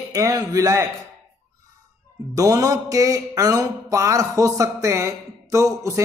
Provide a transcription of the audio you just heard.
एवं विलायक दोनों के अणु पार हो सकते हैं तो उसे